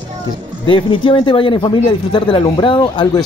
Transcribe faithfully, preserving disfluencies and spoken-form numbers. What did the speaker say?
Definitivamente vayan en familia a disfrutar del alumbrado, algo.